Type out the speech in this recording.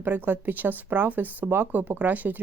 Наприклад, під час вправ із собакою покращують.